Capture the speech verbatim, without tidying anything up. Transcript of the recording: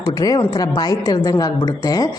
ಬಿಟ್ರೆ ಒಂಥರ ಬಾಯಿ ತೆರೆದಂಗೆ ಆಗ್ಬಿಡುತ್ತೆ.